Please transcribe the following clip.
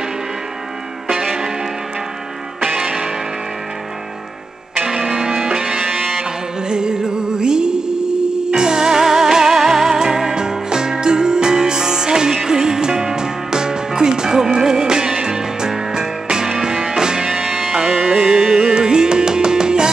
Alleluia, tu sei qui, qui con me. Alleluia.